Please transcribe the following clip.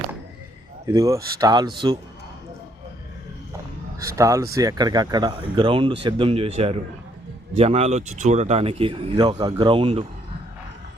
ఇదిగో స్టాల్స్ ఎక్కడికక్కడ గ్రౌండ్ సిద్ధం చేశారు జనాలు వచ్చి చూడటానికి. ఇది ఒక గ్రౌండ్.